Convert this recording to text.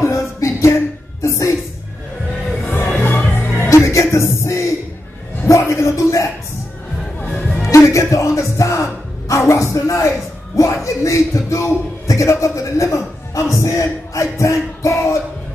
Problems begin to cease. You begin to see what you're going to do next. You begin to understand and rationalize what you need to do to get out of the dilemma. I'm saying I thank God.